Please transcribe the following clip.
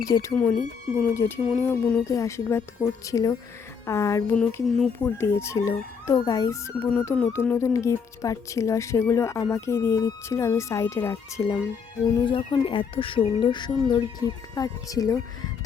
জেঠুমনি, বুনু জেঠিমণিও বুনুকে আশীর্বাদ করছিল আর বুনুকে নুপুর দিয়েছিল। তো গাইস, বুনু তো নতুন নতুন গিফট পাচ্ছিল আর সেগুলো আমাকেই দিয়ে দিচ্ছিল, আমি সাইডে রাখছিলাম। বুনু যখন এত সুন্দর সুন্দর গিফট পাচ্ছিল,